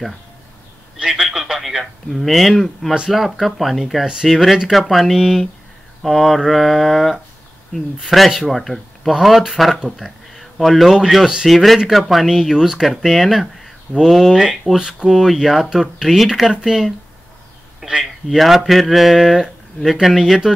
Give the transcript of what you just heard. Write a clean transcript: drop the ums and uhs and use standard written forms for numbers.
का? जी बिल्कुल, पानी का। मेन मसला आपका पानी का है। सीवरेज का पानी और फ्रेश वाटर बहुत फ़र्क होता है। और लोग जो सीवरेज का पानी यूज़ करते हैं ना, वो उसको या तो ट्रीट करते हैं या फिर, लेकिन ये तो।